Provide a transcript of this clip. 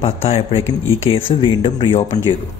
10 ആയപ്പോഴേക്കും ഈ കേസ് വീണ്ടും റീഓപ്പൺ ചെയ്തു.